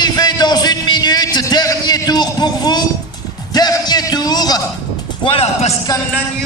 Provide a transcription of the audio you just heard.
Arrivez dans une minute, dernier tour pour vous. Dernier tour. Voilà, Pascal Lagneau.